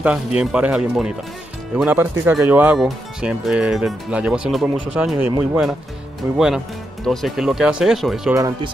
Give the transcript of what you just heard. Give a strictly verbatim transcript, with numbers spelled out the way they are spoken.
Bien pareja, bien bonita. Es una práctica que yo hago, siempre la llevo haciendo por muchos años y es muy buena, muy buena. Entonces, ¿qué es lo que hace eso? Eso garantiza